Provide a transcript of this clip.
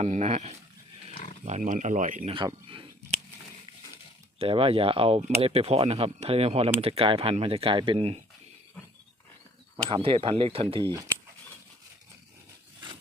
นะฮะ หวานมันอร่อยนะครับ แต่ว่าอย่าเอาเมล็ดไปเพาะนะครับ ถ้าไม่เพาะแล้วมันจะกลายพันธุ์มันจะกลายเป็น มะขามเทศพันธุ์เล็กทันที